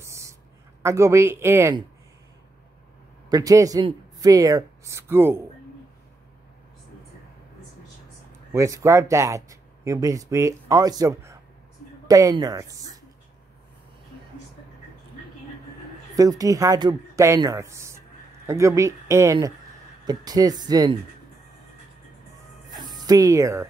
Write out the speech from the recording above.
I'm gonna be in Petition Fair School. We describe that. You'll be also banners. 500 banners. I'm gonna be in Petition Fear.